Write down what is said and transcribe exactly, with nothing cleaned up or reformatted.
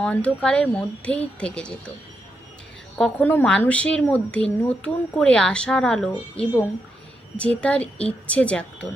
অন্ধকারের মধ্যেই থেকে যেত। কখনো মানুষের মধ্যে নতুন করে আশার আলো এবং জেতার ইচ্ছে জাগত না।